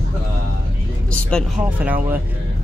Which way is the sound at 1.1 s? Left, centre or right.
Centre.